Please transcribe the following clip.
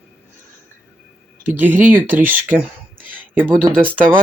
Підігрію трішки і буду доставати.